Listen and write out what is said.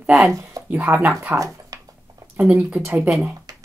Then you have not cut. And then you could type in.